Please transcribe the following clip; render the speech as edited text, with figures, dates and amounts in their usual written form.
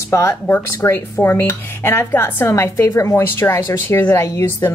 Spot works great for me, and I've got some of my favorite moisturizers here that I use the